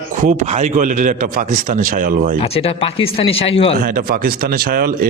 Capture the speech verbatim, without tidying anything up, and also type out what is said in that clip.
খুব হাই কোয়ালিটির একটা পাকিস্তানি সায়ল ভাই। আচ্ছা, এটা পাকিস্তানি শাহিওয়াল। হ্যাঁ, এটা পাকিস্তানি সায়ল।